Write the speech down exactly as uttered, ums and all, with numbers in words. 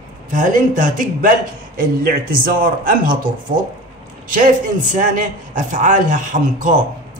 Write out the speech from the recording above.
فهل انت هتقبل الاعتذار ام هترفض؟ شايف إنسانة افعالها حمقاء.